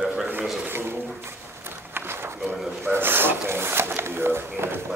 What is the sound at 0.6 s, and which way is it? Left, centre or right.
Speech, right.